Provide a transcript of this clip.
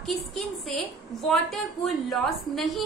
आपकी स्किन से वाटर को लॉस नहीं।